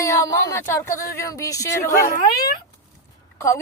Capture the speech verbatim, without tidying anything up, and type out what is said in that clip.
Ya Muhammed, arkada duruyorum, bir işe yarı var. Hayır.